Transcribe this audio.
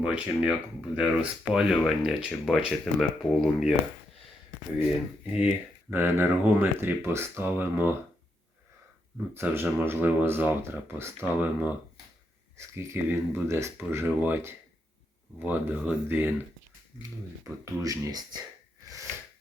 Бачимо, як буде розпалювання, чи бачитиме полум'я він. І на енергометрі поставимо, ну, це вже, можливо, завтра поставимо, скільки він буде споживати ватт годин. Ну і потужність.